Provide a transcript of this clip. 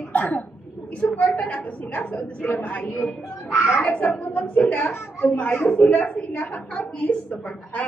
Isuporta nato sila sa unsa sila maayo. Balag sa punot sila, kung maayo sila sa ilahang hobbies, suportahan.